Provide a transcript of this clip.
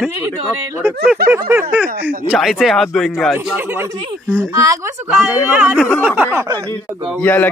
चाय से हाथ धोएंगे आज। आग में सुखा। ये अलग।